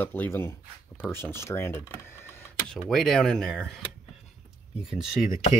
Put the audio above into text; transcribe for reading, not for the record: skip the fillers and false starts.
Up leaving a person stranded. So way down in there, you can see the